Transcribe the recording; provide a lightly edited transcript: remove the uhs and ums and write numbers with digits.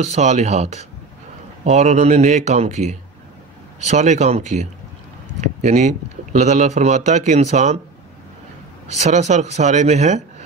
सालिहात, और उन्होंने नेक काम किए, साले काम किए। यानी अल्लाह ताला फरमाता है कि इंसान सरासर खसारे में है।